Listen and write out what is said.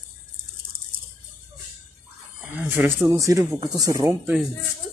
Pero esto no sirve porque esto se rompe.